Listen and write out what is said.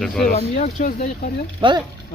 هم یک چاز در قریه؟ بله.